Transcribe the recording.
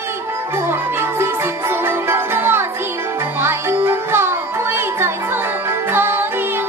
我明是心事我心怀，宝贵在此做。